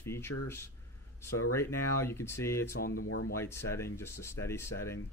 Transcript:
Features. So right now you can see it's on the warm white setting, just a steady setting.